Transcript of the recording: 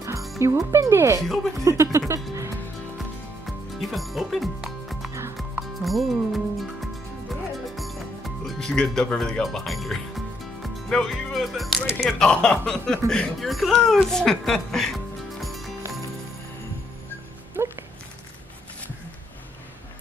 You opened it. She opened it. Eva, open. Oh. Yeah, look at that. Look, she's gonna dump everything out behind her. No, Eva, that's right hand. Oh, you're close. Look.